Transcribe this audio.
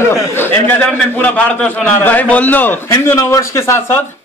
इनका जन्मदिन पूरा भारतवर्ष मना रहा है। भाई बोल दो। हिंदू नववर्ष के साथ साथ।